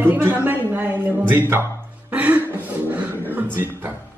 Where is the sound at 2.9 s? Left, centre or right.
Right.